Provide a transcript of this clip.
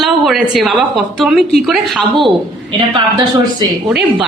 করেছে বাবা, কত আমি কি করে খাবো। এটা পাবদা সর্ষে। ওরে।